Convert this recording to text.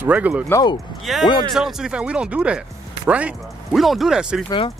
Regular, no. Yeah. We don't tell them, City Fam, we don't do that, right? We don't do that, City Fam.